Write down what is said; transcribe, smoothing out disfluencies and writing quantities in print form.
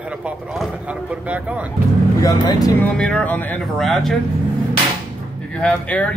How to pop it off and how to put it back on. We got a 19 millimeter on the end of a ratchet. If you have air,